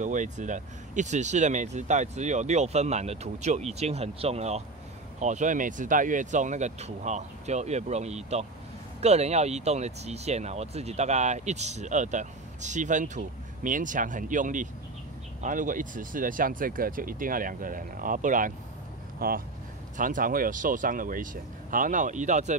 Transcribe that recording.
个位置了。1尺4的美职袋只有6分满的土就已经很重了哦。所以美职袋越重，那个土就越不容易移动。个人要移动的极限呢，我自己大概1尺2的7分土，勉强很用力。啊，如果1尺4的像这个，就一定要2个人了啊，不然啊常常会有受伤的危险。好，那我移到这。